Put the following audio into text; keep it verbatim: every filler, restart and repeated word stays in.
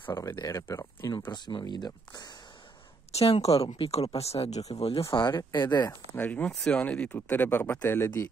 Farò vedere però in un prossimo video. C'è ancora un piccolo passaggio che voglio fare ed è la rimozione di tutte le barbatelle di